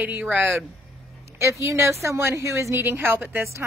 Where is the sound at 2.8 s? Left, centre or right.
Right.